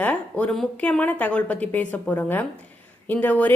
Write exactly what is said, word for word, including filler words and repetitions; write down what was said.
ஒரு முக்கியமான தகவல் பற்றி பேச போகிறோங்க. இந்த ஒரே.